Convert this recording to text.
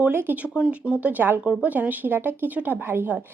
বলে কিছুক্ষণ মতো জাল করব যেন শিরাটা কিছুটা ভারী হয়।